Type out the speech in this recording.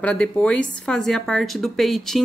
Pra depois fazer a parte do peitinho.